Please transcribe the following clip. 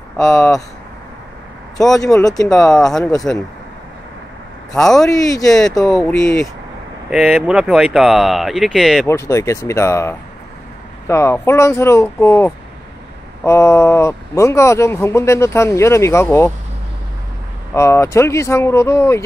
좋아짐을 느낀다 하는 것은 가을이 이제 또 우리 문 앞에 와 있다, 이렇게 볼 수도 있겠습니다. 자, 혼란스럽고 뭔가 좀 흥분된 듯한 여름이 가고, 절기상으로도.